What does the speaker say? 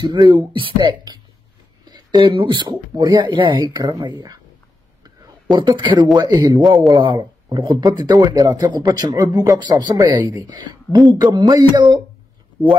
Jirnayow istaag eenu isku waryaa Ilaahay garanaya. War dadkani waa ehel, waa walaalo. War khudbaddii da way dheeraatay, khudbad Jimco buuggaa ku saabsan bay ahayday. Buugga Mayal. Waa.